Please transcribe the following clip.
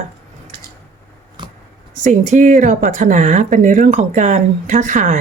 สิ่งที่เราปรารถนาเป็นในเรื่องของการค้าขาย